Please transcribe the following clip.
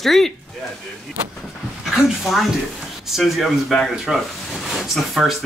Street. Yeah, dude. I couldn't find it. As soon as he opens the back of the truck, it's the first thing.